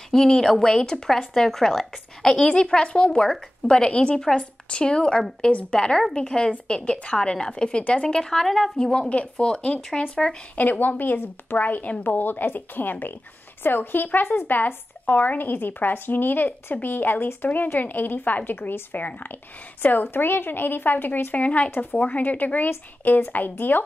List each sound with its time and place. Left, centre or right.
0.1 s speech: centre
2.4 s speech: centre
8.7 s speech: centre
10.0 s speech: left
10.6 s a woman's voice: left